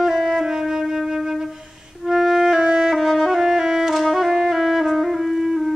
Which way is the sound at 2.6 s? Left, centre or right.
Centre.